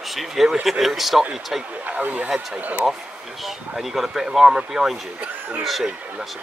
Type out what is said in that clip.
It would stop you having your head taken off. Yes. And you got a bit of armour behind you in the seat, and that's